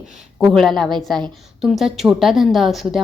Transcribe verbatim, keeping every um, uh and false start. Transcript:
कोहळा लावायचा आहे. तुमचा छोटा धंदा असू द्या.